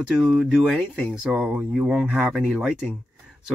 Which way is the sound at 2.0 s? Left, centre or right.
Centre.